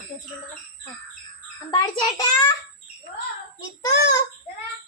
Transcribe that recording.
അമ്പാടി ചേട്ടാ, മിത്തു.